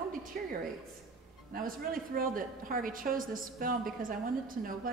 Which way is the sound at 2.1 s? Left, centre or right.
Right.